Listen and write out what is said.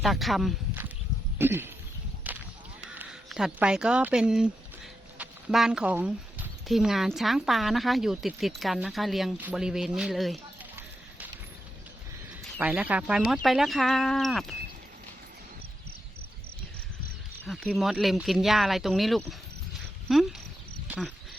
ตาคำ ถัดไปก็เป็น บ้านของทีมงานช้างป่านะคะ อยู่ติดๆกันนะคะ เรียงบริเวณนี้เลย ไปแล้วค่ะพายมดไปแล้วค่ะ พี่มดเล็มกินหญ้าอะไรตรงนี้ลูก หึ อ่ะ